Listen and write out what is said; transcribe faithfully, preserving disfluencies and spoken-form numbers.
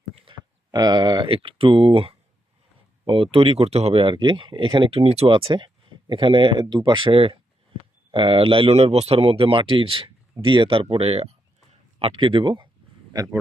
একটু তৈরি করতে হবে আর কি। এখানে একটু নিচু আছে, এখানে দুপাশে লাইলনের বস্তার মধ্যে মাটির দিয়ে তারপরে আটকে দেব। এরপর।